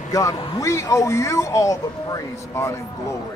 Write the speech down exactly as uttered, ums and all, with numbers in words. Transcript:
God, we owe you all the praise, honor, and glory.